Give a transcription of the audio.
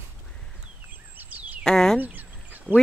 And we